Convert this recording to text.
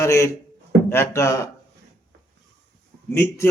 একটা মিথ্যে।